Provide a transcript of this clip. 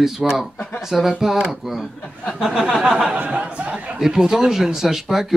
Les soirs. Ça va pas, quoi. Et pourtant, je ne sache pas que.